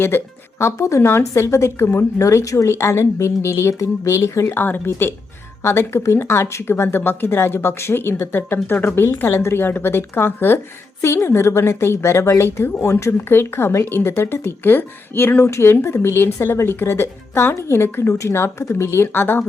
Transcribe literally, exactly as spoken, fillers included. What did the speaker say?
அப்போது நான் செல்வதற்கு முன் நுரைச்சோலை அனல் மின் நிலையத்தின் வேலைகள் ஆரம்பித்தேன். அதற்கு பின் ஆட்சிக்கு வந்த மஹிந்த ராஜபக்ஷ இந்த திட்டம் தொடர்பில் கலந்துரையாடுவதற்காக சீன நிறுவனத்தை வரவழைத்து ஒன்றும் கேட்காமல் இந்த திட்டத்திற்கு இருநூற்றி எண்பது மில்லியன் செலவழிக்கிறது. தானே எனக்கு நூற்றி நாற்பது மில்லியன், அதாவது.